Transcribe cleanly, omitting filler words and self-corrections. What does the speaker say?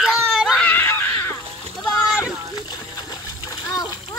Bottom. Bottom. Oh.